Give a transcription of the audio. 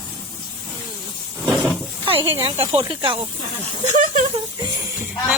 ไข่เฮ็ดหยังกับโคตรคือเก่า